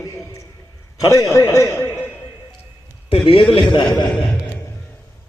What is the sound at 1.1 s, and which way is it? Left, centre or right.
Speech, left.